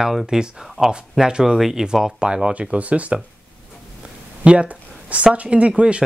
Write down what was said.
Of naturally evolved biological systems. Yet, such integration